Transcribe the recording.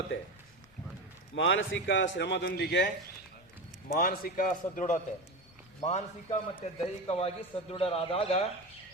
ಮಾನಸಿಕ ಶ್ರಮದೊಂದಿಗೆ ಮಾನಸಿಕ ಸದೃಢತೆ, ಮಾನಸಿಕ ಮತ್ತು ದೈಹಿಕವಾಗಿ ಸದೃಢರಾದಾಗ.